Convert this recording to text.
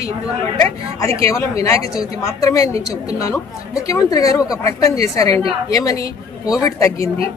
హిందువులు అంటే అది కేవలం వినాయక చవితి మాత్రమే అని నేను చెప్తున్నాను. ముఖ్యమంత్రి గారు ఒక ప్రకటన చేశారండి. ఏమని? కోవిడ్ తగ్గింది.